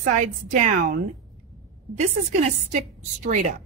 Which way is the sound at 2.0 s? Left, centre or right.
Right.